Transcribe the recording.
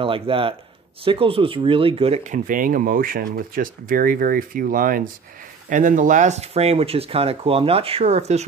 Like that. Sickles was really good at conveying emotion with just very, very few lines. And then the last frame, which is kind of cool, I'm not sure if this